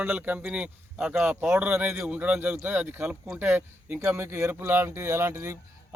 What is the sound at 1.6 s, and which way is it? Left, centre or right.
Speech, right.